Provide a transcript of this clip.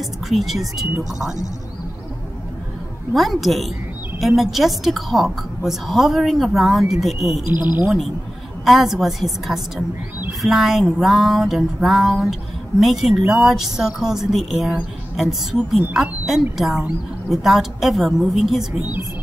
Creatures to look on. One day, a majestic hawk was hovering around in the air in the morning, as was his custom, flying round and round, making large circles in the air and swooping up and down without ever moving his wings.